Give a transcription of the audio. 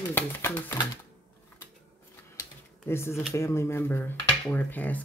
Who is this person? This is a family member or a past